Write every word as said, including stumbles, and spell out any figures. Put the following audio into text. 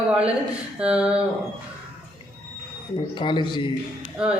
వాళ్ళని ఆ, కాలేజీ. ఆ,